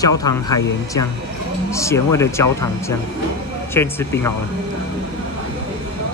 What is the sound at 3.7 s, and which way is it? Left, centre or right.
Speech, centre.